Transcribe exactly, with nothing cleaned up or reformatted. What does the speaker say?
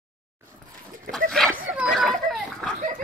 Just rolled over it.